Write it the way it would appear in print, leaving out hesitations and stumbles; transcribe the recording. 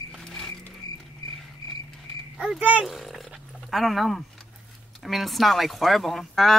I don't know. I mean, it's not like horrible.